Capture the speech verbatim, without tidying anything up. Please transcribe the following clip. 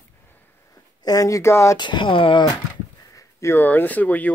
And you got uh, your, this is where you